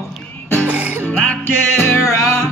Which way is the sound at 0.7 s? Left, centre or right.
Right.